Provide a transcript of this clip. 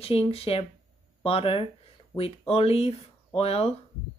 Shea butter with olive oil.